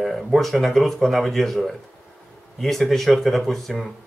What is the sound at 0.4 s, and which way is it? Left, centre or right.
Speech, centre.